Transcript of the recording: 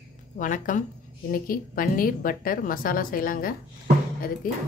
வணக்கம். இன்றைக்கி பன்னீர் பட்டர் மசாலா செய்யலாங்க. அதுக்கு